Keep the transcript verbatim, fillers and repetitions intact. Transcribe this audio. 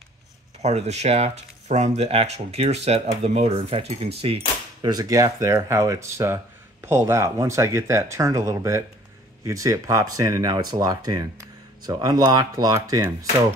Part of the shaft from the actual gear set of the motor. In fact, you can see there's a gap there, how it's uh, pulled out. Once I get that turned a little bit, you can see it pops in and now it's locked in. So unlocked, locked in. So